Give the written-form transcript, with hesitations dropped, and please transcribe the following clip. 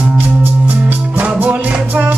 Pa bo leva.